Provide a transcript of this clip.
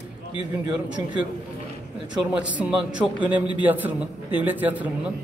Bir gün diyorum çünkü Çorum açısından çok önemli bir yatırımın, devlet yatırımının.